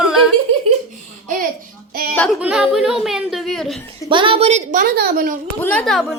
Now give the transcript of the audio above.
Evet. Bak buna abone olmayanı dövüyorum. Bana da abone ol. Buna da abone.